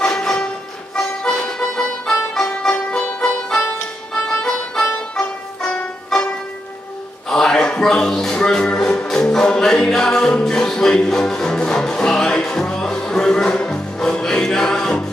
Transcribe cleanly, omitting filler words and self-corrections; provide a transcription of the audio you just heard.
I crossed the river, I lay down to sleep. I crossed the river, I lay down.